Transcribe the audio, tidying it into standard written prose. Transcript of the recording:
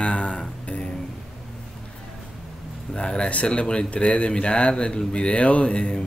Agradecerle por el interés de mirar el video.